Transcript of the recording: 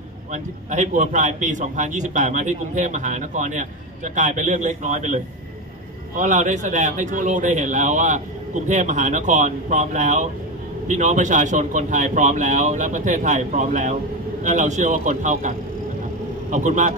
วันที่ให้ World Pride ปี 2028 มาที่กรุงเทพมหานครเนี่ยจะกลายเป็นเรื่องเล็กน้อยไปเลย เพราะเราได้แสดงให้ทั่วโลกได้เห็นแล้วว่ากรุงเทพมหานครพร้อมแล้ว พี่น้องประชาชนคนไทยพร้อมแล้ว และประเทศไทยพร้อมแล้ว และเราเชื่อว่าคนเท่ากันนะครับขอบคุณมาก